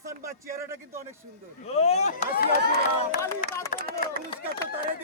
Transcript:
বা চেহারাটা কিন্তু অনেক সুন্দর, হাসি হাসি। পুরস্কার তো তারাই।